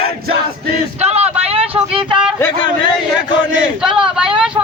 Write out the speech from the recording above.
Justice. জলবায়ু সুবিচার। এখানেই, এখনই। জলবায়ু।